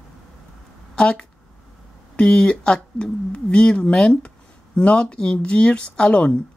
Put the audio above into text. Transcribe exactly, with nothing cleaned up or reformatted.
Acti- achievement, not in years alone.